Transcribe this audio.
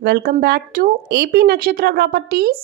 Welcome back to AP Nakshatra Properties.